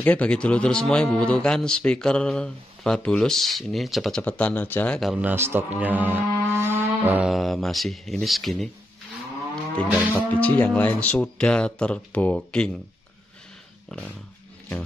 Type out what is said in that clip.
Oke, bagi dulur-dulur semua yang membutuhkan speaker Fabulous ini cepat-cepatan aja karena stoknya masih ini segini, tinggal 4 biji, yang lain sudah terbooking. Nah, yang